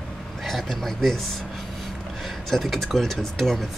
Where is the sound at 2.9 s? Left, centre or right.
Centre.